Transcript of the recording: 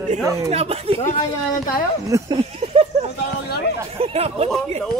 Kaya lang tayo?